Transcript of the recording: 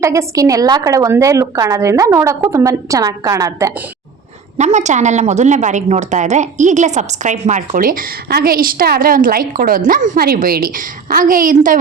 Skin ಎಲ್ಲ ಕಡೆ ಒಂದೇ ಲುಕ್ ಕಾಣೋದ್ರಿಂದ ನೋಡೋಕ್ಕೂ ತುಂಬ ಚೆನ್ನಾಗಿ ಕಾಣುತ್ತೆ. ನಮ್ಮ ಚಾನೆಲ್ನ ಮೊದಲನೇ ಬಾರಿಗೆ ನೋಡ್ತಾ ಇದ್ದರೆ ಈಗಲೇ ಸಬ್ಸ್ಕ್ರೈಬ್ ಮಾಡ್ಕೊಳ್ಳಿ. ಹಾಗೆ ಇಷ್ಟ ಆದರೆ ಒಂದು ಲೈಕ್ ಕೊಡೋದನ್ನ ಮರಿಬೇಡಿ. ಹಾಗೆ ಇಂಥ.